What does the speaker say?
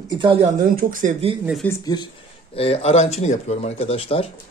İtalyanların çok sevdiği nefis bir arancini yapıyorum arkadaşlar.